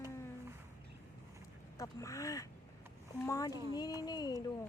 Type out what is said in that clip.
กลับมา กลับมาดินี่นี่นี่ดู